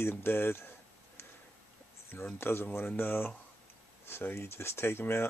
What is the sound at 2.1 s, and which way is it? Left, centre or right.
Speech, left.